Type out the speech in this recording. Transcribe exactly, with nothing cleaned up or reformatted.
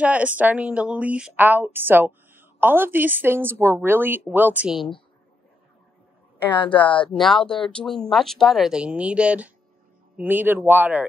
Is starting to leaf out. So all of these things were really wilting, and, uh, now they're doing much better. They needed, needed water.